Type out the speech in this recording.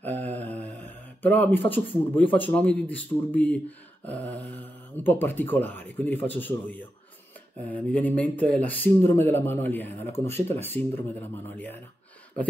Però mi faccio furbo, io faccio nomi di disturbi un po' particolari, quindi li faccio solo io. Mi viene in mente la sindrome della mano aliena. La conoscete la sindrome della mano aliena?